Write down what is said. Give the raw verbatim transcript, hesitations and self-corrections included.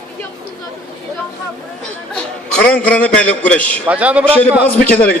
Kıran kırana belli güreş. Bacağını bırakma. Şöyle bir az bir kenara git.